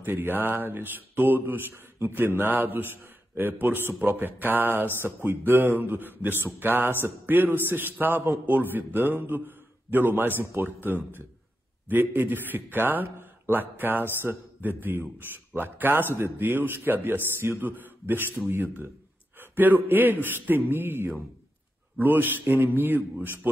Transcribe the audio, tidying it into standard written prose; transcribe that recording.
Materiais, todos inclinados por sua própria casa, cuidando de sua casa, pero se estavam olvidando de lo mais importante, de edificar la casa de Deus, la casa de Deus que havia sido destruída. Pero eles temiam los inimigos.